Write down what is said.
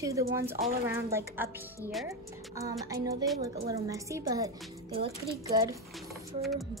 To the ones all around, like up here. I know they look a little messy, but they look pretty good for